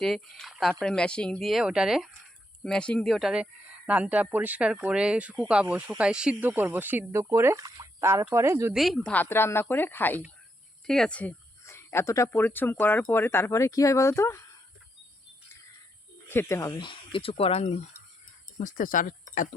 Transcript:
তারপরে মেশিন দিয়ে ওটারে ধানটা পরিষ্কার করে শুকাবো, শুকায় সিদ্ধ করব, সিদ্ধ করে তারপরে যদি ভাত রান্না করে খাই, ঠিক আছে। এতটা পরিশ্রম করার পরে তারপরে কী হয় বলো তো, খেতে হবে, কিছু করার নেই, বুঝতে পারছো? আর এত।